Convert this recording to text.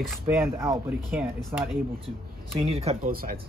Expand out, but it can't. It's not able to. So you need to cut both sides.